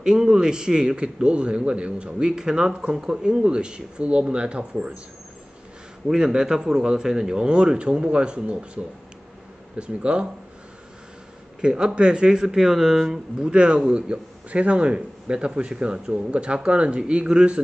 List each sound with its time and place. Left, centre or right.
0.0 s a man's voice: centre
6.0 s a man's voice: centre
11.6 s a man's voice: centre